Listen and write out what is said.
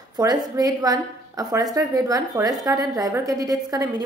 Forest grade 1, forester grade 1, forest guard and driver candidates কাৰণে।